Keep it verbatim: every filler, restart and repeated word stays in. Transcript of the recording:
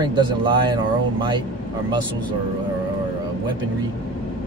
Doesn't lie in our own might, our muscles, or, or, or uh, weaponry.